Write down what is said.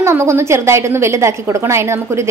നമുക്കൊന്ന് ചെറുതായിട്ടൊന്ന് വലുതാക്കി കൊടുക്കണം. അതിന് നമുക്കൊരു